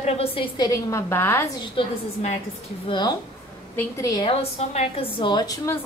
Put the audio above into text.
Para vocês terem uma base de todas as marcas que vão. Dentre elas, só marcas ótimas,